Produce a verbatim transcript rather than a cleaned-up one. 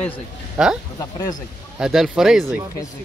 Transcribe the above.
ها؟ هذا فريزي. هذا الفريزي.